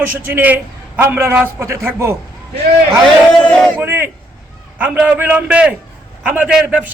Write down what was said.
কর্মসূচি নিয়ে আমরা রাজপথে থাকব। বলি, আমরা অবিলম্বে আমাদের ব্যবসা।